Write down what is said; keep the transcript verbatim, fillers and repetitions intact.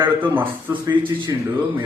మాట్లాడుతూ మస్తు స్పీచ్ ఇచ్చిండు.